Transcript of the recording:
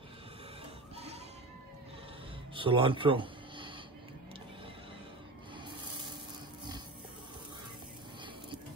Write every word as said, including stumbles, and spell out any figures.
Cilantro.